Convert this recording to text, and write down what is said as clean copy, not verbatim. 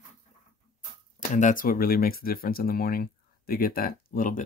And that's what really makes the difference in the morning. They get that little bit.